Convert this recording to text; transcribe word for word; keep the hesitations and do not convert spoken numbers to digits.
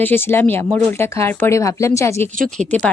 এসেছিলাম। ইয়াম্মো রোলটা খাওয়ার পরে ভাবলাম যে আজকে কিছু খেতে পারবো।